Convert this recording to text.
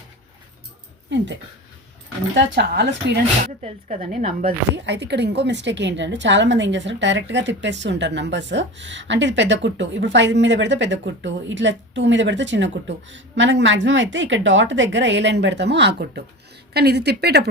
అంతే. ఎంత చాలా స్పీడ్ అండ్ అయితే తెలుసు కదండి నంబర్స్ది. అయితే ఇక్కడ ఇంకో మిస్టేక్ ఏంటంటే చాలామంది ఏం చేస్తారు, డైరెక్ట్గా తిప్పేస్తూ ఉంటారు నంబర్స్. అంటే ఇది పెద్ద కుట్టు, ఇప్పుడు 5 మీద పెడితే పెద్ద కుట్టు, ఇట్లా 2 మీద పెడితే చిన్న కుట్టు. మనకు మ్యాక్సిమం అయితే ఇక్కడ డాట్ దగ్గర ఏ లైన్ పెడతామో ఆ కుట్టు. కానీ ఇది తిప్పేటప్పుడు.